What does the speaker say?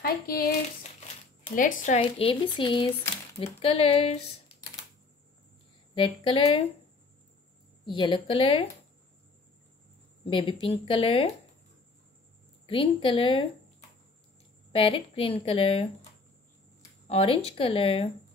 Hi kids, let's write ABCs with colors. Red color, yellow color, baby pink color, green color, parrot green color, orange color,